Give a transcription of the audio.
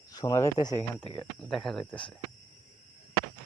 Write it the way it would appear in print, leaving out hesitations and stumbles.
শোনা যাইতেছে, এখান থেকে দেখা যাইতেছে।